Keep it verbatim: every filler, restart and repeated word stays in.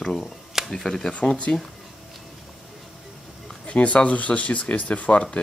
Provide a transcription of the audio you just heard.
Diferite funcții. Finisajul, să știți că este foarte